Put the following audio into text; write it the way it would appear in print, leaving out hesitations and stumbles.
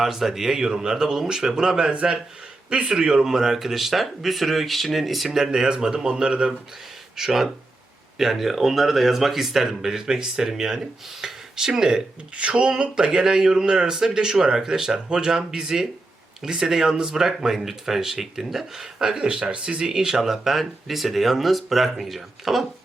Tarzda diye yorumlarda bulunmuş ve buna benzer bir sürü yorum var arkadaşlar. Bir sürü kişinin isimlerini de yazmadım. Onları da şu an yani onları da yazmak isterdim, belirtmek isterim yani. Şimdi çoğunlukla gelen yorumlar arasında bir de şu var arkadaşlar. Hocam bizi lisede yalnız bırakmayın lütfen şeklinde. Arkadaşlar sizi inşallah ben lisede yalnız bırakmayacağım. Tamam.